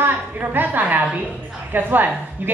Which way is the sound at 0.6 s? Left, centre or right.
Right.